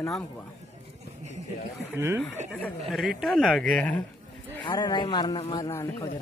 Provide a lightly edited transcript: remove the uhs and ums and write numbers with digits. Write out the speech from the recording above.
नाम हुआ। रिटर्न आ गया। अरे नहीं मारना मारना खोज।